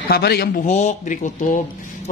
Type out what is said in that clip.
Haba na yung buhok, diri kutob.